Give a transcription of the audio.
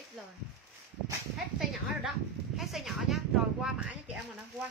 XL. Hết size nhỏ rồi đó. Hết size nhỏ nhá. Rồi qua mã nha chị em mình qua.